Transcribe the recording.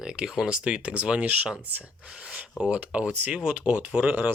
На яких вона стоїть, так звані шанци. От. А оці от отвори, раз.